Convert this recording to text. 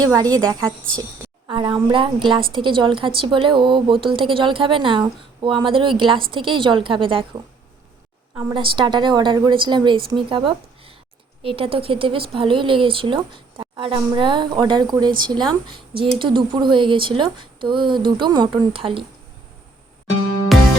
বাড়িয়ে দেখাচ্ছে। আর আমরা গ্লাস থেকে জল খাচ্ছি বলে ও বোতল থেকে জল খাবে না, ও আমাদের ওই গ্লাস থেকেই জল খাবে। দেখো, আমরা স্টার্টারে অর্ডার করেছিলাম রেশমি কাবাব, এটা তো খেতে বেশ ভালোই লেগেছিলো। আর আমরা অর্ডার করেছিলাম, যেহেতু দুপুর হয়ে গেছিলো, তো দুটো মটন থালি।